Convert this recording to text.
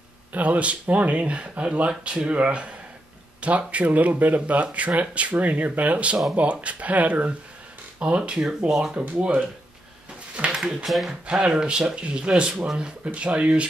Now this morning I'd like to talk to you a little bit about transferring your bandsaw box pattern onto your block of wood. If you take a pattern such as this one, which I use